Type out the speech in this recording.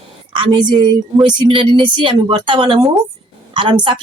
আমি যে মহিষি মিলানি নিয়েছি, আমি ভর্তা বানাবো। আর আমি।